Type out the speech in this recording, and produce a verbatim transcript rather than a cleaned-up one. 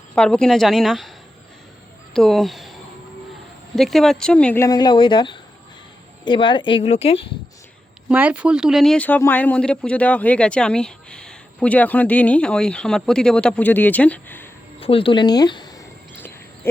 পারবো কি না জানি না। তো দেখতে পাচ্ছ মেঘলা মেঘলা ওয়েদার। এবার এইগুলোকে মায়ের ফুল তুলে নিয়ে সব মায়ের মন্দিরে পুজো দেওয়া হয়ে গেছে। আমি পুজো এখনও দিইনি, ওই আমার পতিদেবতা পুজো দিয়েছেন ফুল তুলে নিয়ে।